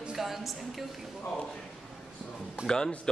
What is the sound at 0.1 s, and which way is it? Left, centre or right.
Speech, centre.